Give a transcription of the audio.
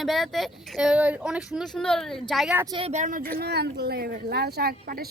বেড়াতে অনেক সুন্দর সুন্দর জায়গা আছে বেড়ানোর জন্য, লাল শাক, পাটের।